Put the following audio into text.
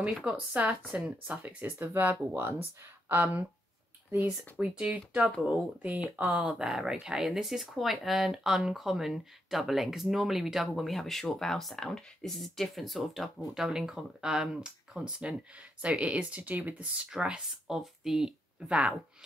We've got certain suffixes, the verbal ones. These, we do double the R there, okay? And this is quite an uncommon doubling because normally we double when we have a short vowel sound. This is a different sort of doubling consonant. So it is to do with the stress of the vowel.